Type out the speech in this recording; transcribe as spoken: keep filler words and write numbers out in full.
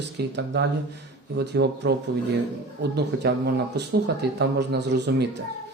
І так далі. І от його проповіді одну хоча б можна послухати, і там можна зрозуміти.